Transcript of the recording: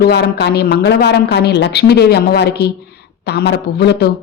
గురువారం కానీ మంగళవారం కానీ లక్ష్మీదేవి అమ్మవారికి తామర పువ్వులతో